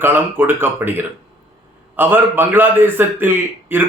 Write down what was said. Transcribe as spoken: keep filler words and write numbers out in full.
களம் கொடுக்கப்படுகிறது. அவர் பங்களாதேசத்தில்.